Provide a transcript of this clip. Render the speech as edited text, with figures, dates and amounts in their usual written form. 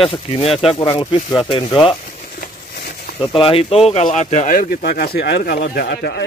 Segini aja kurang lebih 2 sendok. Setelah itu kalau ada air kita kasih air, kalau tidak ada air.